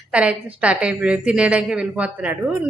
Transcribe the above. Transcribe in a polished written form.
తనైతే స్టార్ట్ అయిపోయి తినేయడానికి వెళ్ళిపోతున్నాడు.